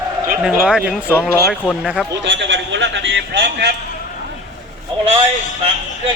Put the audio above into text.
100 ถึง 200 คนนะครับ ภูธรจังหวัดอุบลราชธานีพร้อมครับ เอาร้อยสั่งเครื่อง